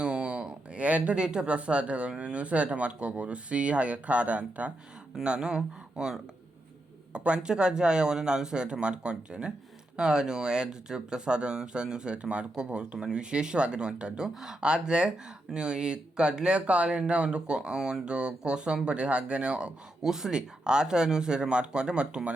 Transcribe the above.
ಎರಡು ರೀತಿಯ ಪ್ರಸಾದಗಳನ್ನು ನೀವು ಸಹಿತ ಮಾಡ್ಕೋಬೋದು, ಸಿಹಿ ಹಾಗೆ ಖಾರ ಅಂತ. ನಾನು ಪಂಚಕಜ್ಜಾಯವನ್ನು ನಾನು ಸಹಿತ ಮಾಡ್ಕೊತೇನೆ. ನೀವು ಎರಡು ರೀತಿಯ ಪ್ರಸಾದವನ್ನು ಸಹ ನೀವು ಸಹಿತ ಮಾಡ್ಕೋಬಹುದು, ತುಂಬಾ ವಿಶೇಷವಾಗಿರುವಂಥದ್ದು. ಆದರೆ ನೀವು ಈ ಕಡಲೆಕಾಳಿಂದ ಒಂದು ಕೋಸಂಬರಿ ಹಾಗೆಯೇ ಉಸ್ಲಿ ಆ ಥರ ನೀವು ಸಹಿತ ಮಾಡಿಕೊಂಡ್ರೆ ಮತ್ತು ತುಂಬಾ.